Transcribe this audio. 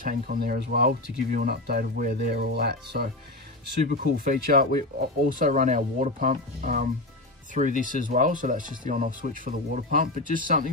Tank on there as well to give you an update of where they're all at. So super cool feature. We also run our water pump through this as well. So that's just the on-off switch for the water pump, but just something